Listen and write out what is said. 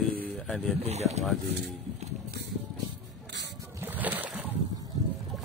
အန္တရာယ်ကင်းကြပါစေ။